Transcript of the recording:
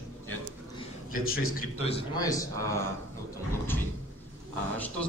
Я лет 6 криптой занимаюсь, ну там блокчейн. А что с